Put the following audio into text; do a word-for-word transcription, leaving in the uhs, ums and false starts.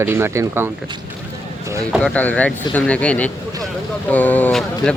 ગાડી માટેનું કાઉન્ટર. તો એ ટોટલ રાઇડ શું તમને કહીને તો.